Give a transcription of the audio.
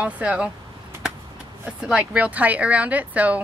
Also, like real tight around it, so